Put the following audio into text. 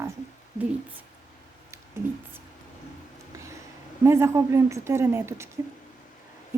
Дивіться. Дивіться. Ми захоплюємо 4 ниточки. І